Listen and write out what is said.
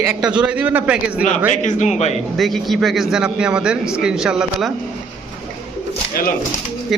একটা জোড়াই দিবেন না প্যাকেজ দিবেন ভাই? প্যাকেজ দিমু ভাই। দেখি কি প্যাকেজ দেন আপনি আমাদের ইনশাআল্লাহ তাআলা। এলন।